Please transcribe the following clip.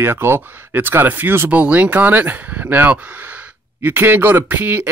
Vehicle. It's got a fusible link on it. Now, you can go to